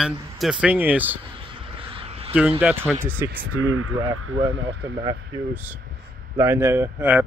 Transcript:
And the thing is, during that 2016 draft, when Auston Matthews, Laine,